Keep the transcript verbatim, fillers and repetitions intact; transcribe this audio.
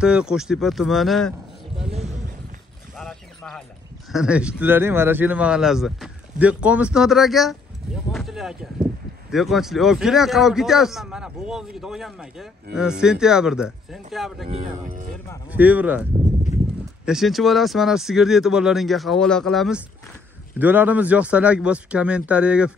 Qo'shtepa tumani. Marashini mahalla. Ana eshitdilaring, Marashini mahallasi. Dehqonmisiz, Nodir aka? Dehqonchilik aka. Dehqonchilik. Olib keling, olib ketyapsiz. Mana bo'g'oziga doganman aka. Sentyabrda. Sentyabrda kelganman aka, fermani. Fevral. Nechinchi bolasi? Mana sigirni e'tiborlaringga havola qilamiz. Videolarimiz yoqsa like bosib, kommentariyaga.